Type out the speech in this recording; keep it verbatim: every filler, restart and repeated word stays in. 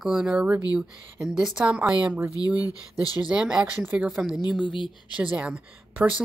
Another review, and this time I am reviewing the Shazam action figure from the new movie Shazam. Personally,